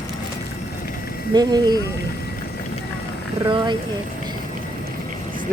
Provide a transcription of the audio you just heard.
นี่ 101.